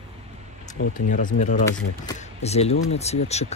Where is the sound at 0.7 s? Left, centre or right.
Left.